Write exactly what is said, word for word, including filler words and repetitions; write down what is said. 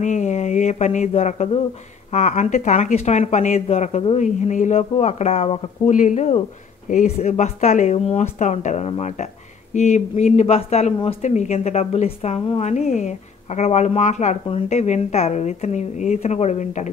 ఏ పని దొరకదు, అంటే తనకిష్టమైన పని ఏది దొరకదు. ఈలోపు అక్కడ ఒక కూలీలు ఈ బస్తాలు మోస్తూ ఉంటారు అన్నమాట. ఈ ఇన్ని బస్తాలు మోస్తే మీకు ఎంత డబ్బులు ఇస్తాము అని అక్కడ వాళ్ళు మాట్లాడుకుంటుంటే వింటారు. ఇతని ఇతను కూడా వింటాడు.